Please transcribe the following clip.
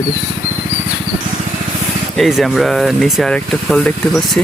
এই যে আমরা নিচে আর একটা ফল দেখতে পাচ্ছি।